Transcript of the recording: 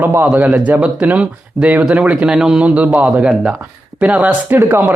ബാധകമല്ല. ജപത്തിനും ദൈവത്തിനെ വിളിക്കുന്നതിനൊന്നും ഇത് ബാധകമല്ല. പിന്നെ റെസ്റ്റ് എടുക്കാൻ.